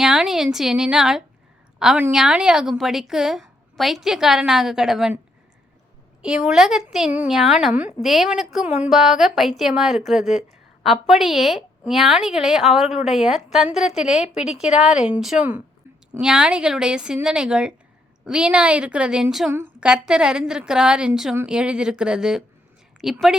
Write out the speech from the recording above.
ஞானி என்று எண்ணினால் அவன் ஞானியாகும்படிக்கு பைத்தியக்காரனாக கடவன். இவ்வுலகத்தின் ஞானம் தேவனுக்கு முன்பாக பைத்தியமாக இருக்கிறது. அப்படியே ஞானிகளை அவர்களுடைய தந்திரத்திலே பிடிக்கிறார் என்றும் ஞானிகளுடைய சிந்தனைகள் வீணாயிருக்கிறதென்றும் கர்த்தர் அறிந்திருக்கிறார் என்றும் எழுதியிருக்கிறது. இப்படி.